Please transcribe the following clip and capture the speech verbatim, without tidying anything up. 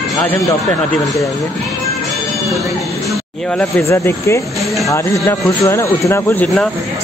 आज हम डॉक्टर हाथी बन के जाएंगे। ये वाला पिज़्ज़ा देख के आदमी जितना खुश हुआ है ना, उतना खुश जितना।